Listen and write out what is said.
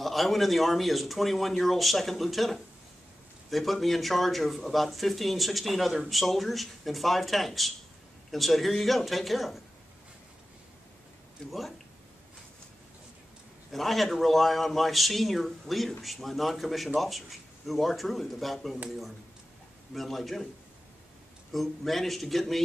I went in the Army as a 21-year-old second lieutenant. They put me in charge of about 15, 16 other soldiers and 5 tanks and said, here you go, take care of it. Do what? And I had to rely on my senior leaders, my noncommissioned officers, who are truly the backbone of the Army, men like Jimmy, who managed to get me